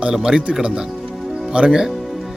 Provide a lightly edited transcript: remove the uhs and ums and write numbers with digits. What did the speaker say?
அதில் மரித்து கிடந்தான். பாருங்க.